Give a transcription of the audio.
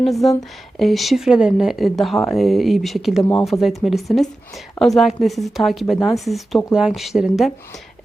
Şifrelerini daha iyi bir şekilde muhafaza etmelisiniz. Özellikle sizi takip eden, sizi stoklayan kişilerin de